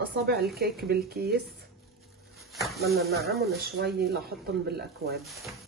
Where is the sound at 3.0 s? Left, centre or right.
Right.